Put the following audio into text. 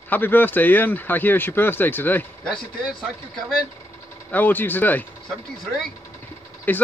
Happy birthday, Ian. I hear it's your birthday today. Yes, it is. Thank you, Kevin. How old are you today? 73. Is